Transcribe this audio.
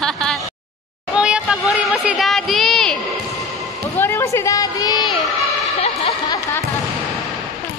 Kuya, paguri mo si Daddy! Paguri mo si Daddy!